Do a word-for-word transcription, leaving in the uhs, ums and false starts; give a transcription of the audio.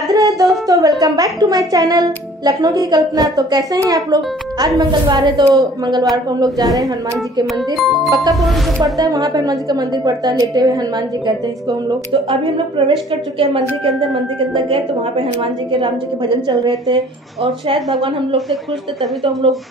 राधे दोस्तों, welcome back to my channel Lucknow की कल्पना। तो कैसे हैं आप लोग? आज मंगलवार है, तो मंगलवार को हम लोग जा रहे हैं हनुमान जी के मंदिर। पक्का पुल जो पड़ता है वहाँ पे हनुमान जी का मंदिर पड़ता है, लेटे हुए हनुमान जी कहते हैं इसको हम लोग। तो अभी हम लोग प्रवेश कर चुके हैं मंदिर के अंदर। मंदिर के अंदर गए तो वहाँ पे हनुमान जी के, राम जी के भजन चल रहे थे और शायद भगवान हम लोग से खुश थे, तभी तो हम लोग।